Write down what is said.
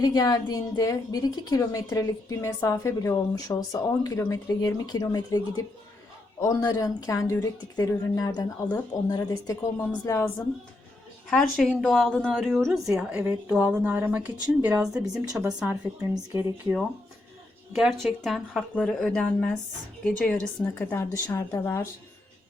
Geldiğinde 1-2 kilometrelik bir mesafe bile olmuş olsa 10 kilometre, 20 kilometre gidip onların kendi ürettikleri ürünlerden alıp onlara destek olmamız lazım. Her şeyin doğalını arıyoruz ya, evet, doğalını aramak için biraz da bizim çaba sarf etmemiz gerekiyor. Gerçekten hakları ödenmez. Gece yarısına kadar dışarıdalar.